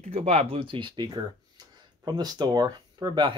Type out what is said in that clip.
You could go buy a Bluetooth speaker from the store for about